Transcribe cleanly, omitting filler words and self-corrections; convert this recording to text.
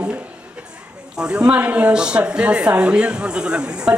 माननीय श्रद्धा साळवी.